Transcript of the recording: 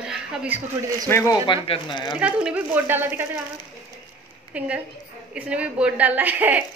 अब इसको थोड़ी देर मेरे को ओपन करना है। दिखा, तूने भी बोर्ड डाला, दिखा तेरा फिंगर, इसने भी बोर्ड डाला है।